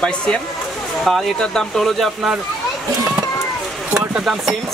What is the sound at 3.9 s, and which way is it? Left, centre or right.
Speech, centre.